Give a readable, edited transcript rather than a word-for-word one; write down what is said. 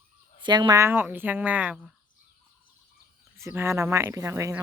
เสียงหมาฮ้องอยู่ทางหน้า สิพาหน่อไม้พี่น้องเอ้ย